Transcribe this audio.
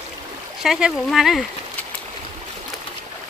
Sai sai bụng mà nè.